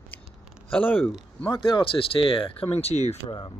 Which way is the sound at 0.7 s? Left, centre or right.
Left.